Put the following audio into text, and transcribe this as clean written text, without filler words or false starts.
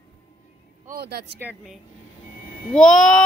Oh, that scared me. Whoa!